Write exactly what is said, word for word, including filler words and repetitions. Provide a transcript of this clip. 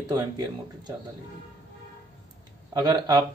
तो ampere motor ज़्यादा लेगी। अगर आप।